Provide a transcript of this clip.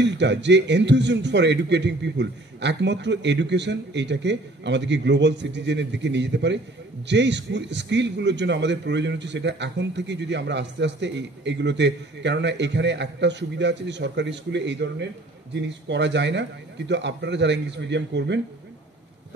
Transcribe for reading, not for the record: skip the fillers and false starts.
স্কিলটা, যে enthusiasm for educating people, একমাত্র এডুকেশন এইটাকে আমাদেরকে গ্লোবাল সিটিজেনের দিকে নিয়ে যেতে পারে। যেই স্কিলগুলোর জন্য আমাদের প্রয়োজন হচ্ছে, সেটা এখন থেকে যদি আমরা আস্তে আস্তে এইগুলোতে, কেননা এখানে একটা সুবিধা আছে যে সরকারি স্কুলে এই ধরনের জিনিস করা যায় না, কিন্তু আপনারা যারা ইংলিশ মিডিয়াম করবেন।